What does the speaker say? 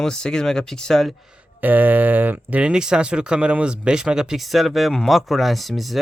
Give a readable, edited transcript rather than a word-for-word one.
8 megapiksel, derinlik sensörü kameramız 5 megapiksel ve makro lensimiz.